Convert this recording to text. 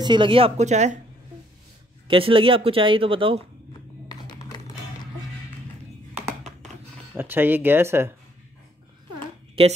कैसी लगी आपको चाय? कैसी लगी आपको चाय ये तो बताओ। अच्छा ये गैस है। कैसी?